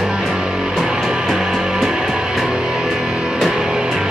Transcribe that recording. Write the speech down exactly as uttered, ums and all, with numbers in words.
(no speech)